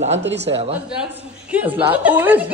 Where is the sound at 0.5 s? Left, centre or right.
Centre.